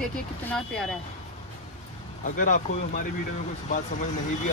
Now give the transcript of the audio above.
देखिए कितना प्यारा है। अगर आपको हमारी वीडियो में कुछ बात समझ नहीं भी।